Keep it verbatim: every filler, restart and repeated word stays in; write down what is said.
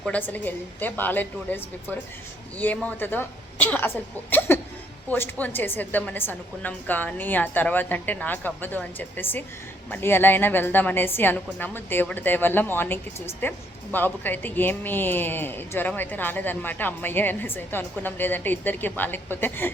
కూడా అసలు హెల్తే బాగాలేదు. Two days before ఏమవుతుందో అసలు పోస్ట్ పోన్ చేసేద్దాం అనేసి అనుకున్నాం. కానీ ఆ తర్వాత అంటే నాకు అవ్వదు అని చెప్పేసి మళ్ళీ ఎలా అయినా వెళ్దాం అనేసి అనుకున్నాము. దేవుడి దయ వల్ల మార్నింగ్కి చూస్తే బాబుకైతే ఏమీ జ్వరం అయితే రాలేదన్నమాట. అమ్మయ్య అనేసి అయితే అనుకున్నాం. లేదంటే ఇద్దరికి బాగాలేకపోతే.